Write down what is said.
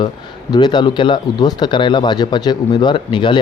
धुळे तालुक्याला उद्ध्वस्त करायला भाजपाचे उमेदवार निघाले.